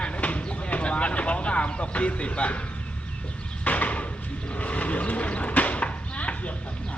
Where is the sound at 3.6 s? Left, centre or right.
Left.